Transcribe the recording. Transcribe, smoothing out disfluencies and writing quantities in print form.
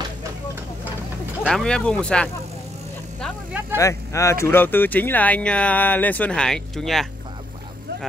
80 mét vuông một sàn. Đây, chủ đầu tư chính là anh Lê Xuân Hải, chủ nhà.